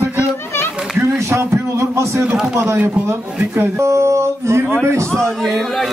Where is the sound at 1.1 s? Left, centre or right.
Right.